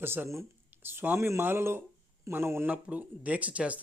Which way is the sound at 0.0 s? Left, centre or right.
Right.